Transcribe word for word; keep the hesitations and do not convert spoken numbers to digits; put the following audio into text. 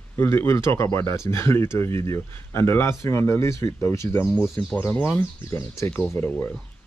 We'll, we'll talk about that in a later video. And the last thing on the list, which is the most important one, we're gonna take over the world.